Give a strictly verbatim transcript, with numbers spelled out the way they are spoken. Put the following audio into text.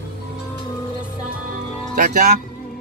Caca.